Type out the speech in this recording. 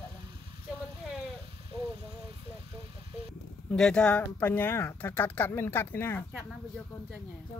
ខ្ញុំមិនថាអូបងអើយស្នេហ៍ទូតាពី និយាយថាបញ្ញាថាកាត់កាត់មិនកាត់ឯណា កាត់ណាវាយកកូនចេញហ៎។